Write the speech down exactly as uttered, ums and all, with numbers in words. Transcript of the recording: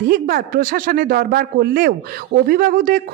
একাধিকবার প্রশাসনে দরবার করলেও অভিভাবকদের।